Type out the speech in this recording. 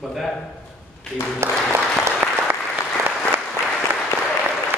With that, please.